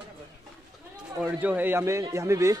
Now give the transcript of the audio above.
और जो है यहाँ में भी।